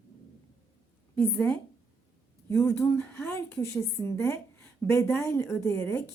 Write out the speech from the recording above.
Bize yurdun her köşesinde bedel ödeyerek.